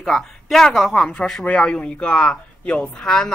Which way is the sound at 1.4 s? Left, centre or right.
Left.